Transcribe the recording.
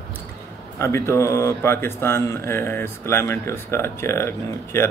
अभी तो पाकिस्तान इस क्लाइमेट उसका चेयर।